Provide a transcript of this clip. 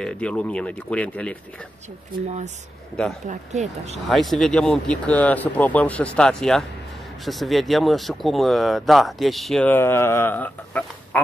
De lumină, de curent electric. Ce frumos! Da. Plachet așa. Hai să vedem un pic, să probăm și stația și să vedem și cum, da, deci.